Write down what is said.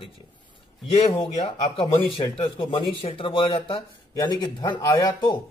लीजिए। ये हो गया आपका मनी शेल्टर, इसको मनी शेल्टर बोला जाता है, यानी कि धन आया तो।